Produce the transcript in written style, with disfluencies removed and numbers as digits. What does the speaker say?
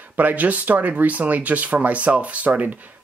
But I just started recently, just for myself, started